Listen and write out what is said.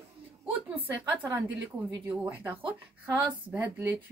والتنسيقات راه ندير لكم فيديو واحد آخر خاص بهاد les.